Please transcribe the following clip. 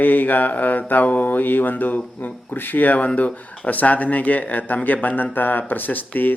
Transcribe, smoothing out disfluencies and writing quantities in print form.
ಈಗ ತಾವು ಈ ಒಂದು ಕೃಷಿಯ ಒಂದು ಸಾಧನೆಗೆ ತಮಗೆ ಬಂದಂತಹ ಪ್ರಶಸ್ತಿ.